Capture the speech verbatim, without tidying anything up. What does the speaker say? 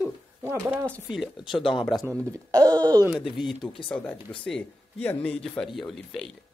Um abraço, filha. Deixa eu dar um abraço na Ana De Vito. Oh, Ana De Vito, que saudade de você. E a Neide Faria Oliveira.